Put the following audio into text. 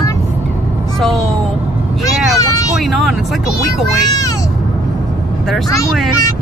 So yeah, what's going on? It's like a week away. There's Samuel.